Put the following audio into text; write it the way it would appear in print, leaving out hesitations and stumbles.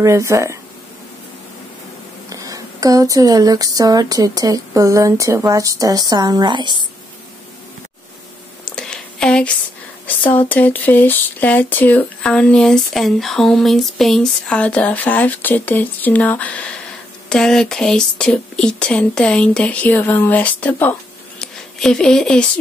River. Go to the Luxor to take balloon to watch the sunrise. Eggs, salted fish, lettuce, onions, and homemade beans are the five traditional delicacies to be eaten during the Huavan Festival. If it is